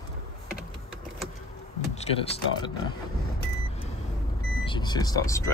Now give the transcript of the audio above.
Let's get it started now. As you can see, it starts straight.